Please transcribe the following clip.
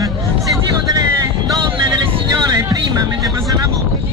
Sentivo delle donne, delle signore prima mentre passavamo.